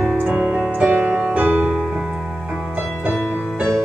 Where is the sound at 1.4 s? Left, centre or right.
Right.